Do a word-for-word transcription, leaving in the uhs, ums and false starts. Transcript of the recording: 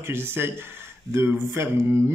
Que j'essaye de vous faire une